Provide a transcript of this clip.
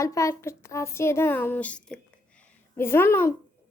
Alper Kırtasiye'den almıştık biz ama.